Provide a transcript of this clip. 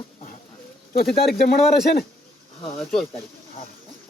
ચોથી તારીખ જમણવાર હશે ને? હા, 24 તારીખ. હા.